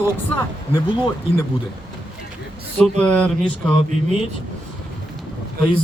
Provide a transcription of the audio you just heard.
Пса не було і не буде. Супер, мішка обійміть.